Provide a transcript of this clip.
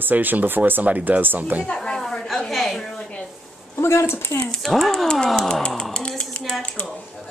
Before somebody does something. Okay. Oh my god, it's a pen. So I'm a girl, and this is natural.